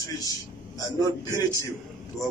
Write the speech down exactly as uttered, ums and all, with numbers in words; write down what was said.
Which are not punitive to our.